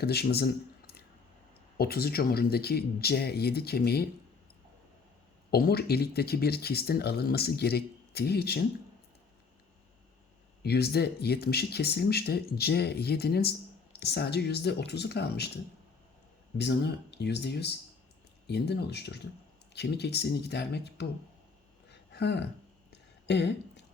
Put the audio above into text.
Arkadaşımızın 33 omurundaki C7 kemiği omur ilikteki bir kistin alınması gerektiği için %70'i kesilmişti. C7'nin sadece %30'u kalmıştı. Biz onu %100 yeniden oluşturduk. Kemik eksiğini gidermek bu. Ha.